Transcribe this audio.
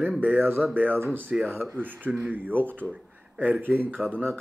Beyaza, beyazın siyaha üstünlüğü yoktur. Erkeğin kadına,